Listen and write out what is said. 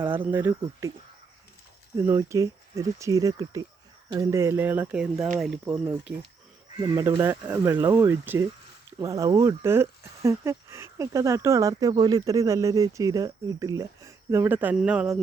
വളർന്നൊരു കുട്ടി. ഇത് നോക്കി, ഒരു ചീരക്കുട്ടി. അതിന്റെ ഇലകളൊക്കെ എന്താ വലിപ്പമെന്ന് നോക്കി. നമ്മുടെ ഇവിടെ വെള്ളവും ഒഴിച്ച് വളവും ഇട്ട് ഒക്കെ നട്ട് വളർത്തിയ പോലെ ഇത്രയും നല്ലൊരു ചീര കിട്ടില്ല. ഇതിവിടെ തന്നെ വളർന്ന.